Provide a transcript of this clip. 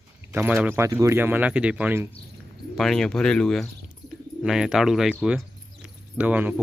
તો આમાં આપણે 5 ગોળિયામાં નાખી દઈએ. પાણી ભરેલું છે અને અહીંયા તાળું રાખ્યું છે દવાનો.